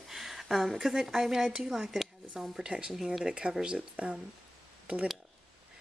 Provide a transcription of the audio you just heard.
Because I mean, I do like that it has its own protection here, that it covers the lid up.